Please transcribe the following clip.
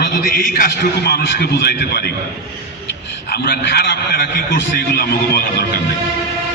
যদি এই কাজটুকু মানুষকে বুঝাইতে পারি, আমরা খারাপ কারা কি করছে এগুলো আমাকে বলার দরকার নেই।